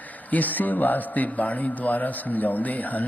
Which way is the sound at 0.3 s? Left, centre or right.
Left.